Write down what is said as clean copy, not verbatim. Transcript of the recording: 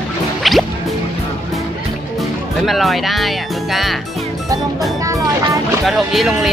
เฮ้ยมันลอยได้อ่ะต้นกล้า กระทงต้นกล้าลอยได้ กระทงที่โรงเรียน